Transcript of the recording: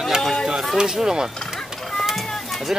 Tulis dulu, Mas. Tapi.